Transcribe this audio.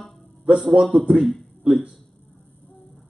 verse 1 to 3, please.